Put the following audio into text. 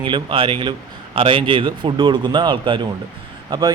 ആരെങ്കിലും അറേഞ്ച് ചെയ്ത് ഫുഡ് കൊടുക്കുന്ന ആൾക്കാരുമുണ്ട്. അപ്പോൾ.